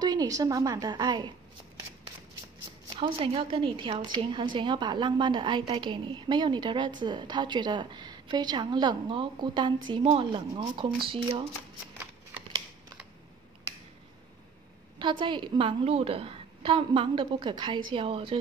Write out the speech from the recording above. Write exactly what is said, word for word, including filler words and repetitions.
对你是满满的爱，好想要跟你调情，很想要把浪漫的爱带给你。没有你的日子，他觉得非常冷哦，孤单寂寞冷哦，空虚哦。他在忙碌的，他忙得不可开交哦，就。